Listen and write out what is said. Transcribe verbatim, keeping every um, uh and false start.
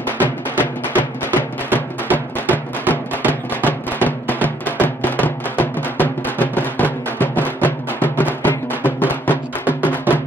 (no speech)